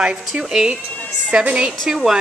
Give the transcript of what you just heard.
528-7821.